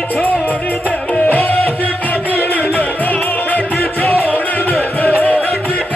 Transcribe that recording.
छोड़ देवे, एक पकड़ लेवे, एक छोड़ देवे, एक।